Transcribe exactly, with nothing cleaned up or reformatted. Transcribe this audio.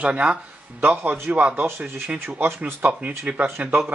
Dochodziła do sześćdziesięciu ośmiu stopni, czyli praktycznie do